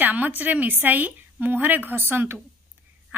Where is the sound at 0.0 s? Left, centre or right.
Right.